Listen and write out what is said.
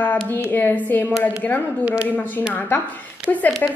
di semola di grano duro rimacinata. Questa è